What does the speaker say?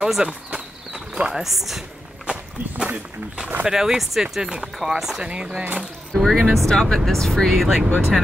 That was a bust. But at least it didn't cost anything. We're gonna stop at this free like botanical.